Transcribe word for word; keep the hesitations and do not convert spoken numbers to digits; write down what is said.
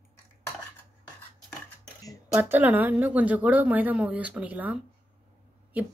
பத்தலைனா இன்னும் கொஞ்சம் கூட மைதா மாவு யூஸ் பண்ணிக்கலாம்.